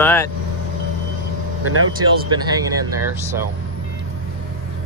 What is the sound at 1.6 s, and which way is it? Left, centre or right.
Speech, right.